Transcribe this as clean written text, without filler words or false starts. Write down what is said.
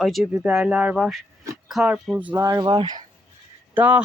Acı biberler var. Karpuzlar var. Daha.